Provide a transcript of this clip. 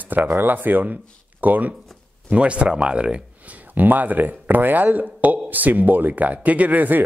Relación con nuestra madre. Madre real o simbólica. ¿Qué quiere decir?